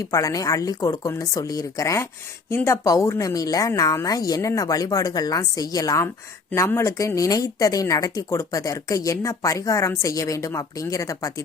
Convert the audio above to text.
பலனை அள்ளி கொடுக்கும்னு சொல்லியிருக்கிறேன். இந்த பௌர்ணமியில நாம என்னென்ன வழிபாடுகள்லாம் செய்யலாம், நம்மளுக்கு நினைத்ததை நடத்தி கொடுப்பதற்கு என்ன பரிகாரம் செய்ய வேண்டும் அப்படிங்கிறத பத்தி.